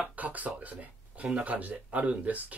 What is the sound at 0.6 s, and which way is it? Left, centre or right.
Speech, right.